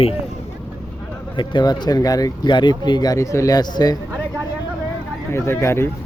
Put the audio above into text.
দেখতে পাচ্ছেন গাড়ি গাড়ি ফ্রি, গাড়ি চলে আসছে। এই যে গাড়ি।